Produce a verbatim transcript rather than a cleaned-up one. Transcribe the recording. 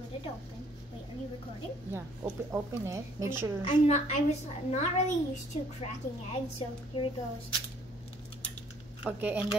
Put it open. Wait, are you recording? Yeah, open open it. Make sure. I'm not. I was not really used to cracking eggs, so here it goes. Okay, and then.